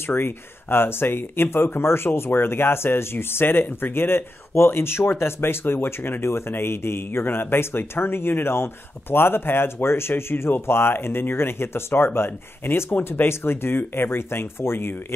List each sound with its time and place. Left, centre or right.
0.0 s speech: left